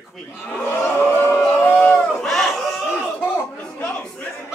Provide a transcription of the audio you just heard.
Queen. Let's go.